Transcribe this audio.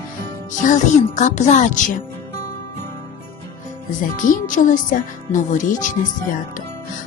Ялинка плаче. Закінчилося новорічне свято.